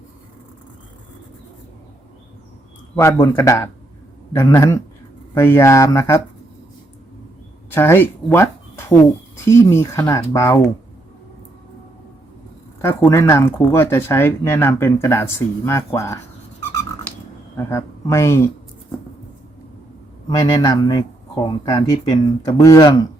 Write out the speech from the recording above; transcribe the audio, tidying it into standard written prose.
วาดบนกระดาษ ดังนั้นพยายามนะครับ ใช้วัตถุที่มีขนาดเบา ถ้าครูแนะนำครูก็จะใช้แนะนำเป็นกระดาษสีมากกว่านะครับ ไม่แนะนำในของการที่เป็นกระเบื้อง